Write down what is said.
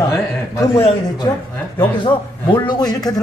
그 모양이 됐죠? 그거네요. 예. 여기서 모르고 이렇게.